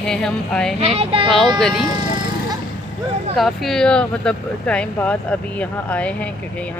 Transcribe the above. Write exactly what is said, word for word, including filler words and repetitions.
हैं हम आए हैं खाओ गली। काफ़ी मतलब टाइम बाद अभी यहाँ आए हैं क्योंकि यहाँ।